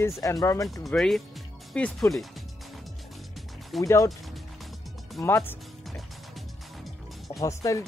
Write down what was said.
Environment very peacefully without much hostile.